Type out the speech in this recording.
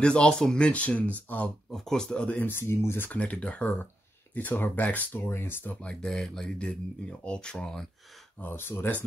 There's also mentions of course, the other MCU movies that's connected to her. They tell her backstory and stuff like that, like they did in, you know, Ultron. So that's